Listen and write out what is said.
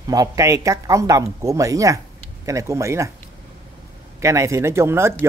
Một cây cắt ống đồng của Mỹ nha. Cây này của Mỹ nè. Cây này thì nói chung nó ít.